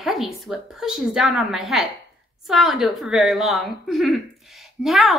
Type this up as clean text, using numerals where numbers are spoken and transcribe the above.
Heavy, so it pushes down on my head. So I won't do it for very long. Now